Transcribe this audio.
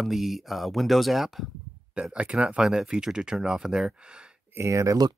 The Windows app, that I cannot find that feature to turn it off in there. And I looked